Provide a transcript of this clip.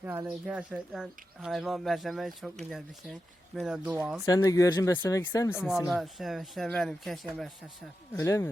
Yani gerçekten hayvan beslemek çok güzel bir şey. Böyle doğal. Sen de güvercin beslemek ister misin Sinan? Vallahi severim, keşke beslesem. Öyle mi?